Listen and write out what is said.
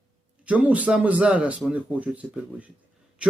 Чому саме зараз вони хочуть це підвищити?